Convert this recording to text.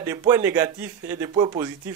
Des points négatifs et des points positifs.